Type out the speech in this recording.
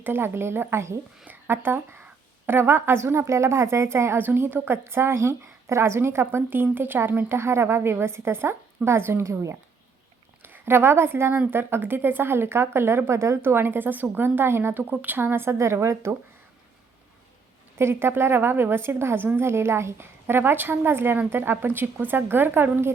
इथं लागलेलं आहे. आता रवा अजून आपल्याला भाजायचा आहे, अजूनही तो कच्चा आहे, तर अजून एक आपण 3 ते 4 मिनटं हा रवा व्यवस्थित असा भाजून घेऊया. रवा भाजल्यानंतर अगदी त्याचा हलका कलर बदलतो आणि त्याचा सुगंध आहे ना तो खूप छान असा दरवळतो. तर इथं आपला रवा व्यवस्थित भाजून झालेला आहे. रवा छान भाजल्यानंतर आपण चिक्कूचा गर काढून घेतला.